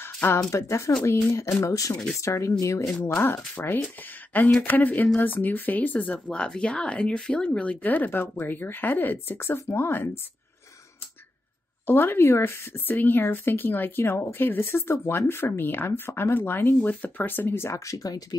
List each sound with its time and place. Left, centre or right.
0.0 s speech: left
3.5 s speech: left
11.8 s speech: left